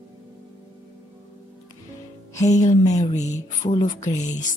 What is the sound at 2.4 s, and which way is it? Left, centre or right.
Speech, left.